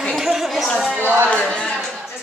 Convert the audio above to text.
Water.